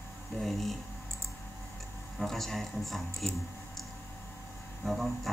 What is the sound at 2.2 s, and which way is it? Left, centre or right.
Speech, centre.